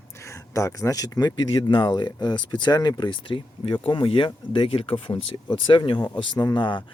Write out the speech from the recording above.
Так, значить, ми під'єднали спеціальний пристрій, в якому є декілька функцій. Оце в нього основна.